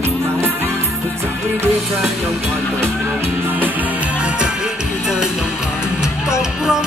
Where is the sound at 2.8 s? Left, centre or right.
Right.